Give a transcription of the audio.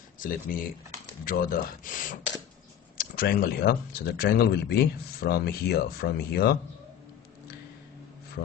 So let me draw the triangle here. So the triangle will be from here, from here, from